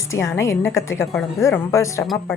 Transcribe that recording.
டேஸ்டியான எண்ணெய் கத்திரிக்காய் குழம்பு ரொம்ப சிரமப்பட்டு.